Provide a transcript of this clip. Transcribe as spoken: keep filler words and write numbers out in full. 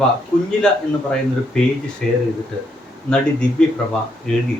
കുഞ്ഞില എന്ന് പറയുന്നൊരു page share ചെയ്തിട്ട് നടി ദിവ്യപ്രഭ എഴുതി.